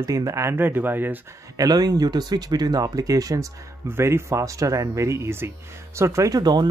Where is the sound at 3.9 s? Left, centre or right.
Right.